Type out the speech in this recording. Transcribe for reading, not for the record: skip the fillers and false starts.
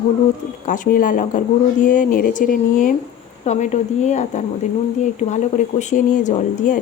হলুদ, কাশ্মীরি লাল লঙ্কার গুঁড়ো দিয়ে নেড়ে চেড়ে নিয়ে টমেটো দিয়ে আর তার মধ্যে নুন দিয়ে একটু ভালো করে কষিয়ে নিয়ে জল দিয়ে।